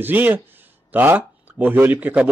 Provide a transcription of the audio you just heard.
Tá? Morreu ali porque acabou.